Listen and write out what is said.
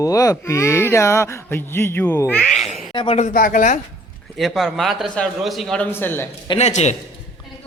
பேடா, ஐயோ, என்ன பண்றது பார்க்கலாம். ஏப்பா, மாத்திரை சாப்பிட்டு ரோசிக்கு உடம்பு சரியில்லை. என்னாச்சு?